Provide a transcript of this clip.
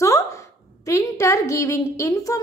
So printer giving information.